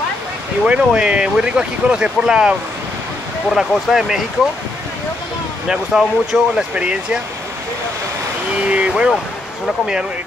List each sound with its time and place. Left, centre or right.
0.7 s speech: centre
3.5 s speech: centre
5.7 s speech: centre
8.6 s speech: centre